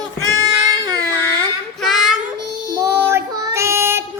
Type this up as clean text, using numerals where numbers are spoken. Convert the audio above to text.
อาหารทั้งหมด7